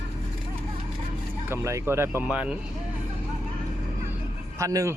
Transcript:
กำไรก็ได้ประมาณ 1,000